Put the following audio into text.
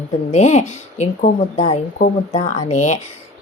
ఉంటుంది. ఇంకో ముద్ద ఇంకో ముద్ద అని.